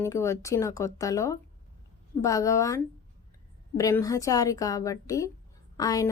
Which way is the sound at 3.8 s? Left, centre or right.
Centre.